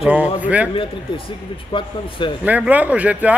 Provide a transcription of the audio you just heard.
Pronto, vem. 3635 2497. Lembrando, gente, a